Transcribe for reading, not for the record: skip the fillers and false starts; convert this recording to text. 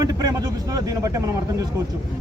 ప్రేమ చూపిస్తున్నారో దీన్ని బట్టి మనం అర్థం చేసుకోవచ్చు.